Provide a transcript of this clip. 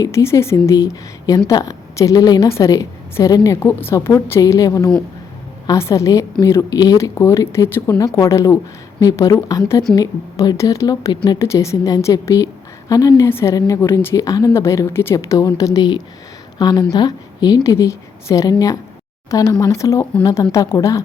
తీసేసింది. ఎంత చెల్లెలైనా సరే శరణ్యకు సపోర్ట్ చేయలేవను. అసలే మీరు ఏరి కోరి తెచ్చుకున్న కోడలు, మీ పరువు అంతటిని బజార్లో పెట్టినట్టు చేసింది అని చెప్పి అనన్య శరణ్య గురించి ఆనంద భైరవికి చెప్తూ ఉంటుంది. ఆనంద, ఏంటిది? శరణ్య తన మనసులో ఉన్నదంతా కూడా.